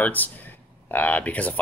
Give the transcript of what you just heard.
Because if